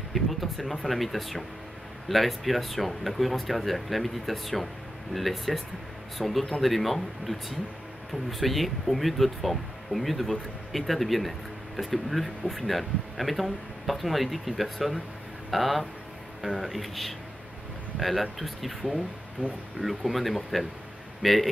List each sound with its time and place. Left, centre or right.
0.1 s speech: centre
19.4 s speech: right
20.1 s speech: centre